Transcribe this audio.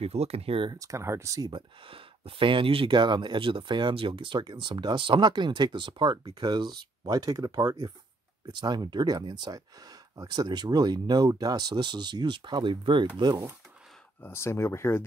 If you look in here, it's kind of hard to see, but the fan usually got on the edge of the fans, you'll start getting some dust. So I'm not going to even take this apart because why take it apart if it's not even dirty on the inside? Like I said, there's really no dust. So this is used probably very little. Same way over here.